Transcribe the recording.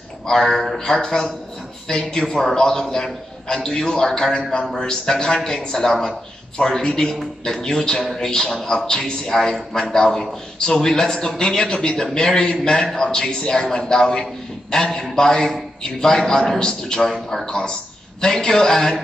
Our heartfelt thank you for all of them. And to you, our current members, daghan kayong salamat for leading the new generation of JCI Mandaue. So let's continue to be the merry men of JCI Mandaue and invite others to join our cause. Thank you and